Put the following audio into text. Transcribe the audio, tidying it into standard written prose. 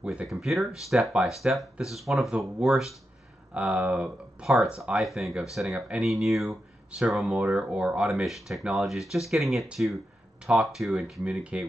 with a computer step by step. This is one of the worst parts, I think, of setting up any new servomotor or automation technologies, just getting it to talk to and communicate